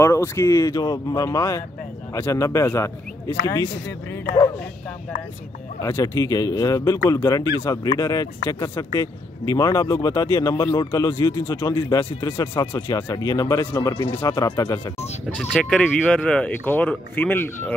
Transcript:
और उसकी जो माँ है, अच्छा 90,000, इसकी 20। अच्छा ठीक है, बिल्कुल गारंटी के साथ ब्रीडर है, चेक कर सकते। डिमांड आप लोग बता दिया, नंबर नोट कर लो 0334 8263 766, ये नंबर है, इस नंबर पे इनके साथ रब्ता कर सकते। अच्छा चेक करें वीवर, एक और फीमेल।